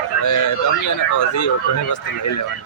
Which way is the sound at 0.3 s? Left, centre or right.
Left.